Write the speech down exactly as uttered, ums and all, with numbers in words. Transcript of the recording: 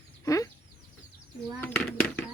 หึ ว่า